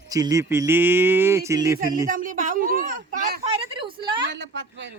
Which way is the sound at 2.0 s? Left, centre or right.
Right.